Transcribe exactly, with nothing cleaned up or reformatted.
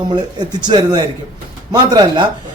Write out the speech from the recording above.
നമ്മൾ എത്തിച്ചു തരുന്നതായിരിക്കും. മാത്രമല്ല.